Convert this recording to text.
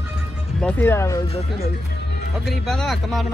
دسی دا، دسی دا۔ اوہ غریباں دا حق مارن۔